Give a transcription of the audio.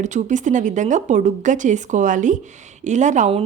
చూపిస్తున్న విధంగా పొడుగ్గా చేసుకోవాలి. ఇలా రౌండ్.